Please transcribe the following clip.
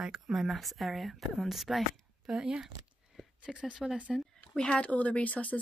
Like my maths area, put them on display. But yeah, successful lesson. We had all the resources.